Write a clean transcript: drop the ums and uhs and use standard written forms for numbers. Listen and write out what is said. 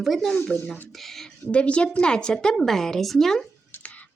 Видно, видно. 19 березня.